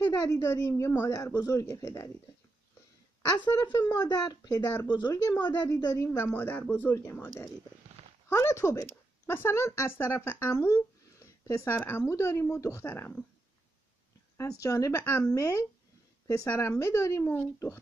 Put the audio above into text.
پدری داریم، یه مادر بزرگ پدری داریم. از طرف مادر پدر بزرگ مادری داریم و مادر بزرگ مادری داریم. حالا تو بگو، مثلا از طرف عمو پسر عمو داریم و دختر عمو. از جانب عمه پسر عمه داریم و دختر.